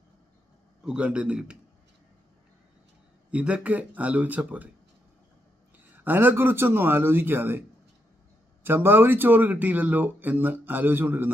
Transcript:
ഉഗാണ്ടയിൽ നിന്ന് കിട്ടി. ഇതൊക്കെ ആലോചിച്ചാൽ പോരെ? അതിനെക്കുറിച്ചൊന്നും ആലോചിക്കാതെ ചമ്പാവരി ചോറ് കിട്ടിയില്ലല്ലോ എന്ന് ആലോചിച്ചുകൊണ്ടിരുന്ന.